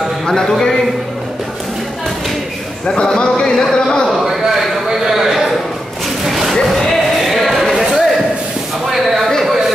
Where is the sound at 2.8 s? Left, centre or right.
Centre.